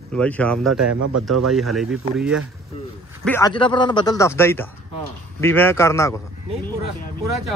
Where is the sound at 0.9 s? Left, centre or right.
Right.